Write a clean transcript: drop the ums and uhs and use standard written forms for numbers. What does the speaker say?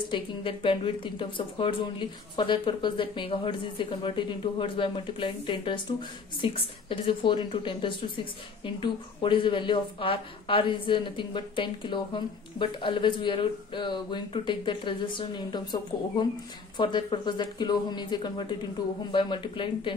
Taking that bandwidth in terms of hertz only. For that purpose, that megahertz is converted into hertz by multiplying 10 raised to 6, that is a 4 into 10 raised to 6 into what is the value of R. R is nothing but 10 kiloohm, but always we are going to take that resistance in terms of ohm. For that purpose, that kilo ohm is converted into ohm by multiplying 10.